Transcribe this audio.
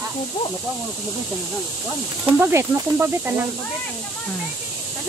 Kubo. Kumbabit, mo kumbabit anang. Ah.